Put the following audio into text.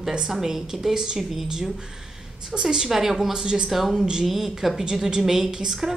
Dessa make, deste vídeo. Se vocês tiverem alguma sugestão, dica, pedido de make, escreve.